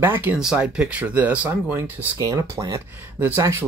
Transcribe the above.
Back inside PictureThis, I'm going to scan a plant that's actually